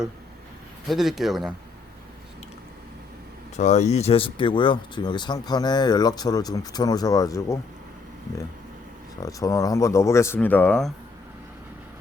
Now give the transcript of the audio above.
해드릴게요, 그냥. 자, 이 제습기고요. 지금 여기 상판에 연락처를 지금 붙여 놓으셔가지고, 네. 자, 전원을 한번 넣어 보겠습니다.